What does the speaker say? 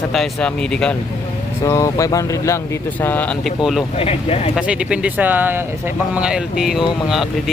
Tayo sa medical. So 500 lang dito sa Antipolo. Kasi depende sa ibang mga LTO, mga accredited.